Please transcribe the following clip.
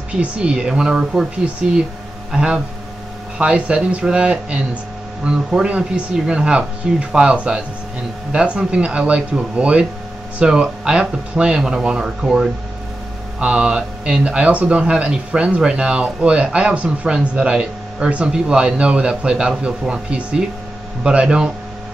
PC, and when I record PC, I have high settings for that, and when recording on PC, you're going to have huge file sizes, and that's something I like to avoid. So I have to plan when I want to record, and I also don't have any friends right now. Well, I have some friends that or some people I know that play Battlefield 4 on PC, but I don't